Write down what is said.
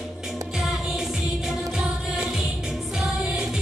大したことない。